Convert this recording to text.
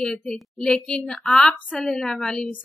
गए थे, लेकिन आप सल्लल्लाहु अलैहि।